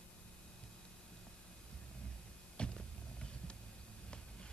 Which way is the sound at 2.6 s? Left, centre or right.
Left.